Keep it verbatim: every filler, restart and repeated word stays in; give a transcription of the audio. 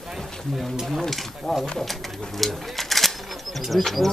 Nie, można. A, no tak.